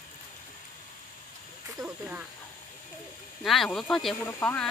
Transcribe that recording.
Nè, hủ tôi chế hủ nó khó ha.